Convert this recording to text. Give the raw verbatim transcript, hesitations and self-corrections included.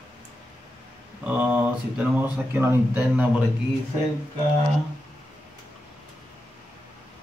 Uh, si tenemos aquí una linterna por aquí cerca.